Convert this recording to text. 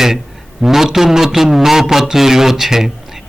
নতুন নতুন নৌপথ তৈরি হচ্ছে।